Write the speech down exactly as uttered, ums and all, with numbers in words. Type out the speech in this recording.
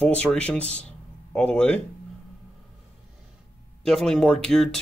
Full serrations all the way. Definitely more geared